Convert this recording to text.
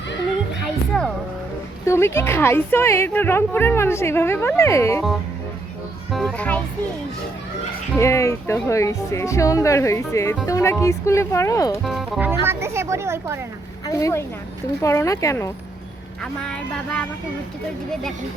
তুমি কি খাইছো? তুমি কি খাইছো? এটা রংপুরের মানুষ এইভাবে বলে? তুই খাইছিস? এই তো হইছে, সুন্দর হইছে। তোমরা কি স্কুলে পড়ো? আমি মাদ্রাসায় পড়ি, ওই পড়ে না। আমি পড়ি না। তুমি পড়ো না কেন? আমার বাবা আমাকে ভর্তি করে দিবে বেতন।